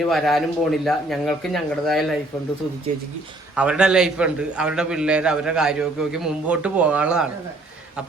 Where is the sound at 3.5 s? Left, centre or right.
Centre.